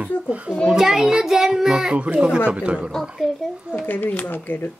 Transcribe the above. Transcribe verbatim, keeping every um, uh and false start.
ここ。茶色全部。納豆ふりかけ食べたいから。開ける。開ける、今開ける。